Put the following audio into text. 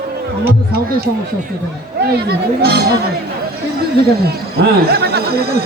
আমাদের সাউন্ডের সমস্যা আছে এখানে। এই যে, এই যে সামনে, ইঞ্জিন যেখানে। হ্যাঁ। এখানে।